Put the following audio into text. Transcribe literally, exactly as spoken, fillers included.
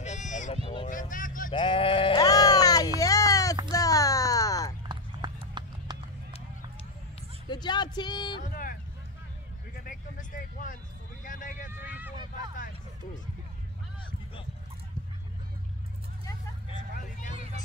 Eleanor. Bang! Ah, yes! Uh. Good job, team. Eleanor, we can make the mistake once, but we can't make it three, four, five times. Ooh. Carly, you can't lose.